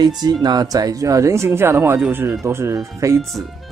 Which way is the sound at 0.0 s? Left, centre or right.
Right.